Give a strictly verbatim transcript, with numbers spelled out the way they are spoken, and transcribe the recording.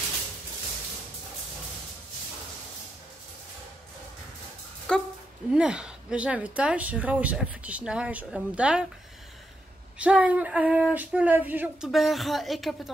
Kom, nou, we zijn weer thuis. Roos eventjes naar huis om daar zijn uh, spullen eventjes op te bergen. Ik heb het